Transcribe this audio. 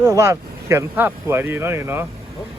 วาดเขียนภาพสวยดีเนาะนี่เนาะ ผม